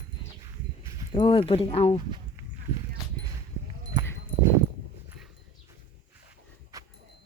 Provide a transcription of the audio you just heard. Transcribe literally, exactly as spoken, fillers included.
โอ้ยบ่ได้เอา